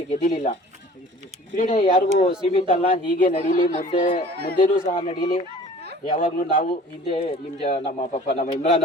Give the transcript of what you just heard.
ಗೆದ್ದಿಲಿಲ್ಲ. ಕ್ರೀಡೆ ಯಾರಿಗೂ ಸೀಮಿತ ಅಲ್ಲ. ಹೀಗೆ ನಡೀಲಿ, ಮುಂದೆ ಮುಂದೆನೂ ಸಹ ನಡೀಲಿ. ಯಾವಾಗಲೂ ನಾವು ಹಿಂದೆ ನಮ್ಮ ಪಾಪ ನಮ್ಮ ಇಮ್ರಾನ್.